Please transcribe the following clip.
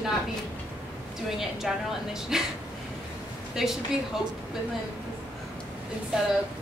Not be doing it in general, and there should be hope within instead of.